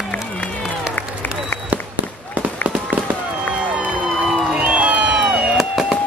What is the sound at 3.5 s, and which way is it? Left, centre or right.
Music, right.